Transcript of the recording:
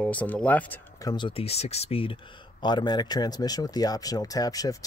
On the left comes with the 6-speed automatic transmission with the optional tap shift.